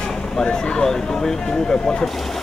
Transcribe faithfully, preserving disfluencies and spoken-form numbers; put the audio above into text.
Parecido a, y tú, tú buscas cuál se